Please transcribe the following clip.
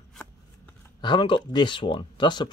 I haven't got this one. That's a